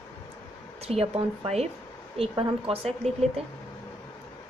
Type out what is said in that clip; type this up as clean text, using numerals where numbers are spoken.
3/5। एक बार हम कॉसेक देख लेते हैं।